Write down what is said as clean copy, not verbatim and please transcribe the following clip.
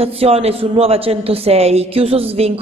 Su Nuova 106, chiuso svincolo.